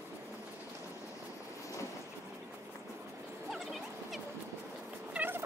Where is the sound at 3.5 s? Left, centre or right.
Centre.